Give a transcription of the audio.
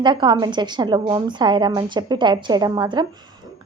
Comment సెక్షన్లో ఓం సాయిరామ్ అని చెప్పి టైప్ చేయడం మాత్రం.